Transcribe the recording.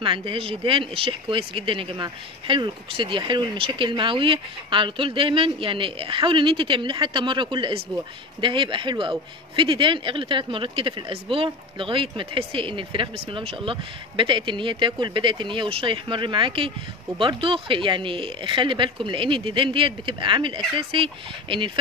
ما عندهاش ديدان، الشيح كويس جدا يا جماعة، حلو الكوكسيديا، حلو المشاكل المعويه على طول دايما، يعني حاولي ان انت تعمليه حتى مرة كل أسبوع، ده هيبقى حلو قوي. في ديدان اغلي 3 مرات كده في الأسبوع لغاية ما تحسي ان الفراخ بسم الله ما شاء الله بدات ان هي تاكل، بدات ان هي وشها يحمر معاكي. وبرده يعني خلي بالكم لأن الديدان ديت بتبقى عامل أساسي ان الفرخ.